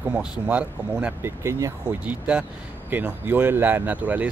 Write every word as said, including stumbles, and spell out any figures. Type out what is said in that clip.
Como sumar como una pequeña joyita que nos dio la naturaleza.